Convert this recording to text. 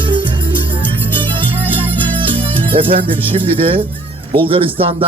Efendim şimdi de Bulgaristan'dan.